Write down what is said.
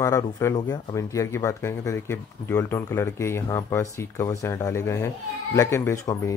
हमारा roof rail हो गया। अब इंटीरियर की बात करेंगे तो देखिए dual tone colour के यहाँ पर सीट कवर्स यहाँ डाले गए हैं, black and beige combination.